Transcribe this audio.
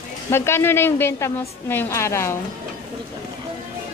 Magkano na yung benta mo ngayong araw?